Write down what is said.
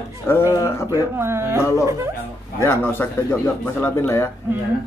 Apa ya? Kalau ya nggak usah kita jawab-jawab masalah band lah ya.